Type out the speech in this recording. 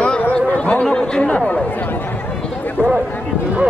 गाउनको चिन्ह।